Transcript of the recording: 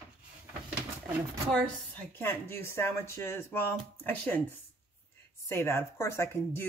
And of course, I can't do sandwiches. Well, I shouldn't say that. Of course, I can do